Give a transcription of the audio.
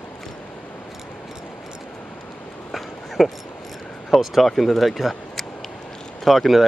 I was talking to that guy.